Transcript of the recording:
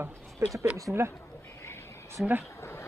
Capek, capek, bismillah. Bismillah.